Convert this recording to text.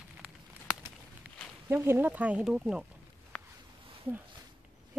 เดี๋ยวเห็นแล้วถ่ายให้ดูพี่น้อง